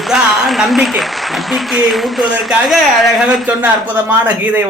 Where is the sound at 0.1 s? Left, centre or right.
Centre.